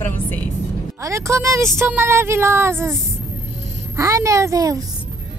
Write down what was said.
Pra vocês. Olha como eles estão maravilhosos. Ai, meu Deus.